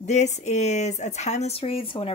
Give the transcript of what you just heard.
This is a timeless read, so whenever